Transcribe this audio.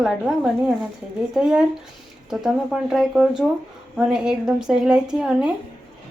લાડવા બની અને થઈ ગઈ તૈયાર. તો તમે પણ ટ્રાય કરજો અને એકદમ સહેલાઈથી અને.